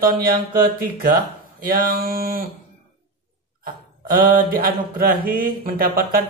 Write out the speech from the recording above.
Yang ketiga yang dianugerahi mendapatkan